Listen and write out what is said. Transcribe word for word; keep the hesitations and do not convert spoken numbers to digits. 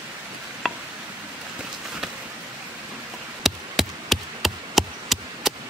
(no speech)